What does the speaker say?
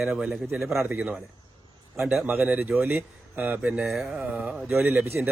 പോലെയൊക്കെ ചൊല്ലി പ്രാർത്ഥിക്കുന്ന പോലെ. പണ്ട് മകനൊരു ജോലി ജോലി ലഭിച്ച്.